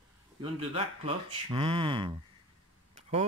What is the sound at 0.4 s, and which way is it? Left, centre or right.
Speech, centre.